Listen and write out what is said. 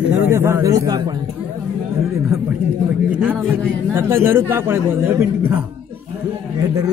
दरूद पाक पढ़ें। तब तक दरूद पाक पढ़े बोल रहे।